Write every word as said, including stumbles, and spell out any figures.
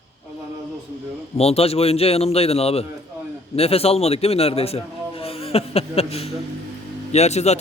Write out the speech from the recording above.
Allah razı olsun diyorum. Montaj boyunca yanımdaydın abi. Evet, aynen. Nefes almadık değil mi neredeyse? Aynen vallahi ya, gerçekten. Gerçi zaten